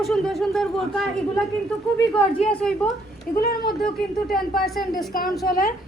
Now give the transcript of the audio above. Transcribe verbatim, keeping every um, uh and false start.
সুন্দর সুন্দর বোরকা, এগুলা কিন্তু খুবই গর্জিয়াস হইব। এগুলোর মধ্যেও কিন্তু ten percent discount চলে।